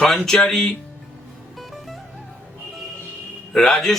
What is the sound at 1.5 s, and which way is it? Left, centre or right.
Music, centre.